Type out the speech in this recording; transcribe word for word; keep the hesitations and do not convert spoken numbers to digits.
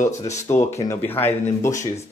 To the stalking, they'll be hiding in bushes.